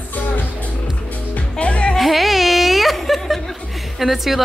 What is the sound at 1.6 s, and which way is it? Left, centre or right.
Music, left.